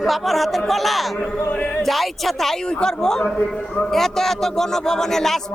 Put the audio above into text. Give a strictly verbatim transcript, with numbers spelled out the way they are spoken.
বাবার হাতের কলা, যা ইচ্ছা তাই ওই করবো। এত এত গণভবনে লাশ।